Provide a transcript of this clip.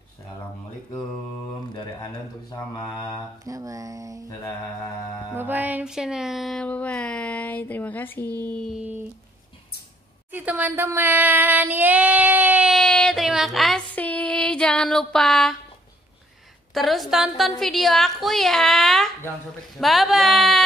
Assalamualaikum dari Anda untuk sama. Bye bye. Dadah. Bye bye Hanif Channel. Bye bye. Terima kasih. Teman-teman. Yeay, terima kasih. Jangan lupa terus tonton video aku ya. Jangan sobek. Bye bye.